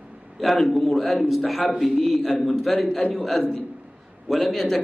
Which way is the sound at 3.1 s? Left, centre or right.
Centre.